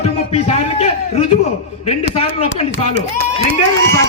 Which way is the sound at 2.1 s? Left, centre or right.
Left.